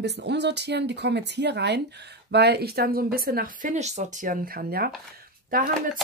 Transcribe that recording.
Bisschen umsortieren. Die kommen jetzt hier rein, weil ich dann so ein bisschen nach Finish sortieren kann, ja. Da haben wir